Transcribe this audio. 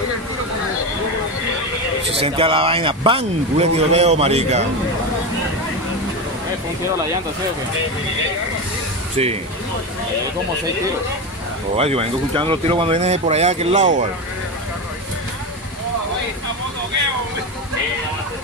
Se sentía la vaina, ¡bam! Culo tiroteo, marica. Fue un tiro a la llanta, ¿sí o qué? Sí. Hay como 6 tiros. Oh, yo vengo escuchando los tiros cuando vienes de por allá, de aquel lado, ¿vale?